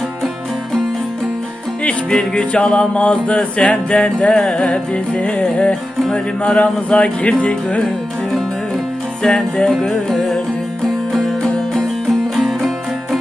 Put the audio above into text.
Hiçbir güç alamazdı senden de bizi. Ölüm aramıza girdi, gördün mü? Sen de gördün mü?